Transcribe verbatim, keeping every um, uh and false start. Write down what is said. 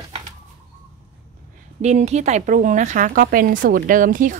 ดินที่ไต่ปรุงนะคะ ก็เป็นสูตรเดิมที่